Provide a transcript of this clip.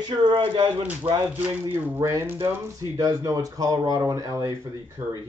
Sure, guys, when Brad's doing the randoms, he does know it's Colorado and LA for the Curry.